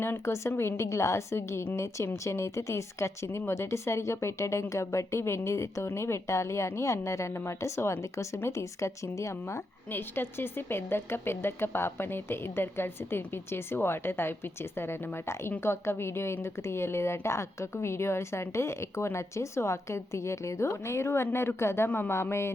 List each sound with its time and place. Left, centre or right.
0.0 s speech: left